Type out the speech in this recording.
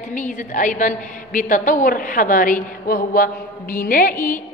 تميزت أيضا بتطور حضاري وهو بناء.